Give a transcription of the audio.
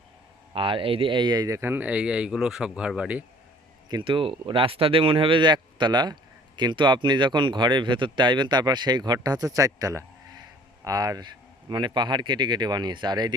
আর এই এই এই দেখেন, এইগুলো সব ঘর বাড়ি। কিন্তু রাস্তা দিয়ে মনে হবে যে একতলা, কিন্তু আপনি যখন ঘরের ভেতরতে আসবেন তারপর সেই ঘরটা হচ্ছে চারতলা। আর মানে পাহাড় কেটে কেটে বানিয়েছে। আর এই।